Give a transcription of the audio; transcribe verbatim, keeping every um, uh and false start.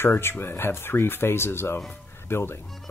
Church have three phases of building.